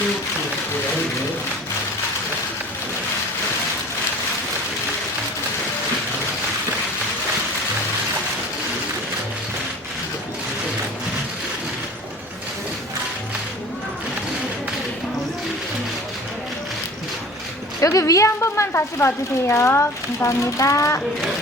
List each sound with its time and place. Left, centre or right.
17.7 s a woman's voice: left